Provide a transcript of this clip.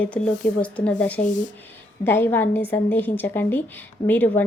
చేతుల్లోకి వస్తున్న దశ ఇది. దైవాన్ని సందేహించకండి. మీరు.